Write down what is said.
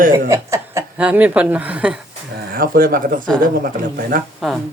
อ มีผลเนาะ เอาผู้ใดมาก็ต้องซื้อเด้อมาก็แล้วไปเนาะ ค่ะ